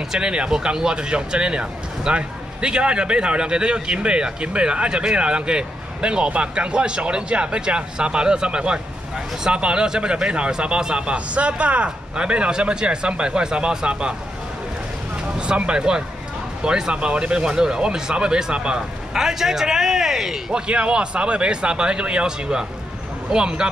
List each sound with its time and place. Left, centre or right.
0.1 s speech: right
15.3 s speech: right
18.8 s a man's voice: centre
20.5 s speech: right